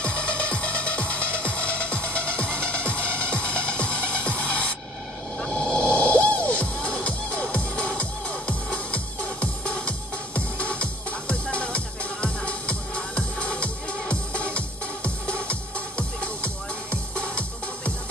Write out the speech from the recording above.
Ako isa na niya kay mga anak. Mga anak. Puti ko kuan. Puti.